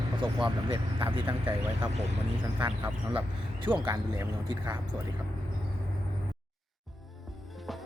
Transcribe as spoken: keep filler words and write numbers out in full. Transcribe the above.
ประสบความสำเร็จตามที่ตั้งใจไว้ครับผมวันนี้สั้นๆครับสำหรับช่วงการดูแลมะยงชิดครับ สวัสดีครับ